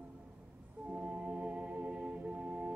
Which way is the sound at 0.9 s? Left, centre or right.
Right.